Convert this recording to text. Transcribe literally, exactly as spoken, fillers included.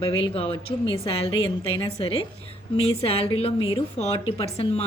వేలు కావచ్చు, మీ శాలరీ ఎంతైనా సరే మీ శాలరీలో మీరు ఫార్టీ పర్సెంట్.